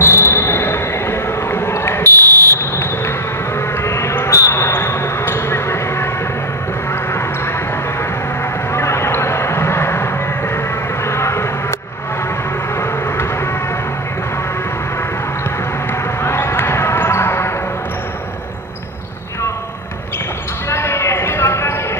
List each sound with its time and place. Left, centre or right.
0.0 s basketball bounce: left
8.7 s a sound: left
11.1 s vehicle: left
15.9 s basketball bounce: left
20.7 s basketball bounce: left